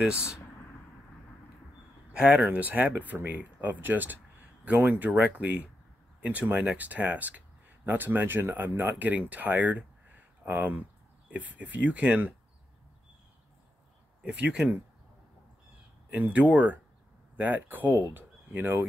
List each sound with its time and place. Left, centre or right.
0.1 s speech: centre
2.1 s speech: centre
14.2 s speech: centre
16.1 s speech: centre